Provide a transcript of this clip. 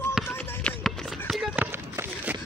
नहीं नहीं नहीं।